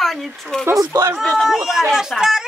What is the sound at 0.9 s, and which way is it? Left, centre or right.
Speech, right.